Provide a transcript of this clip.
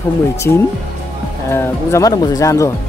2019, cũng ra mắt được một thời gian rồi.